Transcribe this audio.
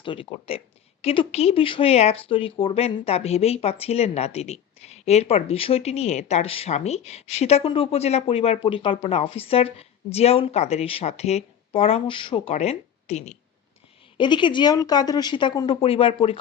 তৈরি করতে। কিন্তু কী বিষয়ে অ্যাপস তৈরি করবেন তা ভেবেই পাচ্ছিলেন না তিনি। এরপর বিষয়টি নিয়ে তার স্বামী সীতাকুণ্ড উপজেলা পরিবার পরিকল্পনা অফিসার জিয়াউল কাদেরের সাথে পরামর্শ করেন তিনি। এদিকে জিয়াউল কাদের ও সীতাকুণ্ড পরিবার।